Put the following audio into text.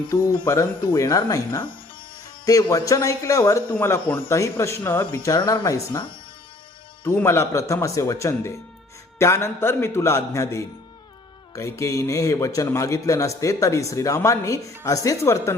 किंतु परंतु येणार नाही ना? ते वचन ऐकल्यावर तू मला कोणताही प्रश्न विचारणार नाहीस ना? तू मला प्रथम असे वचन दे, त्यानंतर मी तुला आज्ञा देईन. कैकेयीने हे वचन मागितले नसते तरी श्रीरामांनी असेच वर्तन.